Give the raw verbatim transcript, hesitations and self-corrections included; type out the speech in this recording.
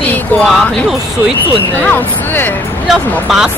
地瓜，很有水准呢，很好吃哎。这叫什么？拔。